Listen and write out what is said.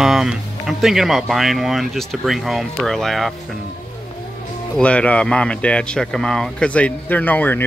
I'm thinking about buying one just to bring home for a laugh and let mom and dad check them out, because they're nowhere near.